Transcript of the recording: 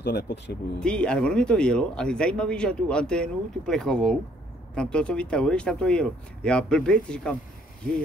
To nepotřebuju. Ty, ale ono mi to jelo, ale zajímavý, že tu anténu, tu plechovou, tam to, co vytahuješ, tam to jelo. Já blbec říkám, je,